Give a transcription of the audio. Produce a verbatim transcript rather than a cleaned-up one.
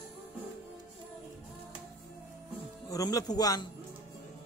Urung mlebu kuan.